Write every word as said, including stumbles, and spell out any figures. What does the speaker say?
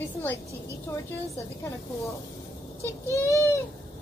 Some like tiki torches, that'd be kinda cool. Tiki!